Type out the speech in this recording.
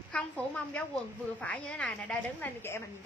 Không phủ mông giáo quần vừa phải như thế này nè, đây đứng lên cho em mình.